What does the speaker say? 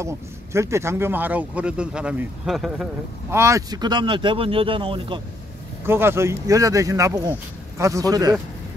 절대 장비만 하라고 그러던 사람이. 아씨, 그 다음날 대본 여자 나오니까 거 가서 여자 대신 나보고 가서 서래.